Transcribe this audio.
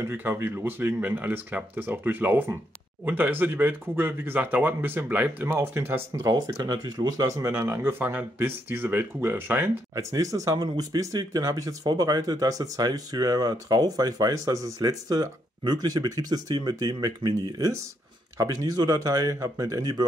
Recovery loslegen, wenn alles klappt, das auch durchlaufen. Und da ist sie, die Weltkugel. Wie gesagt, dauert ein bisschen, bleibt immer auf den Tasten drauf. Ihr könnt natürlich loslassen, wenn er angefangen hat, bis diese Weltkugel erscheint. Als nächstes haben wir einen USB-Stick, den habe ich jetzt vorbereitet. Da ist jetzt High Sierra drauf, weil ich weiß, dass es das letzte mögliche Betriebssystem mit dem Mac Mini ist. Habe ich eine ISO-Datei, habe mit AnyBurn